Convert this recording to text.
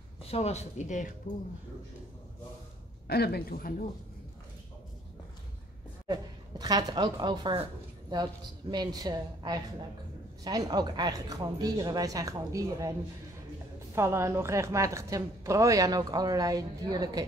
Zo was het idee geboren. En dat ben ik toen gaan doen. Het gaat ook over dat mensen eigenlijk zijn ook eigenlijk gewoon dieren. Wij zijn gewoon dieren en vallen nog regelmatig ten prooi aan ook allerlei dierlijke.